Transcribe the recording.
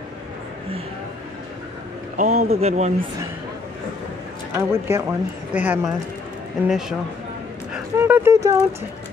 All the good ones. I would get one if they had my initial, but they don't.